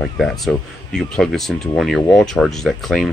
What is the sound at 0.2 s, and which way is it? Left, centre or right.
Speech, centre.